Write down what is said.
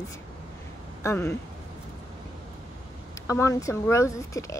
I wanted some roses today.